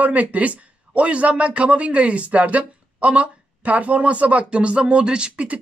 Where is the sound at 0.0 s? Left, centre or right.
Right.